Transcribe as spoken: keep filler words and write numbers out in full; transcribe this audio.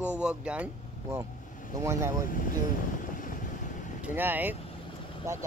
Schoolwork done. Well, the one that was due tonight. Got the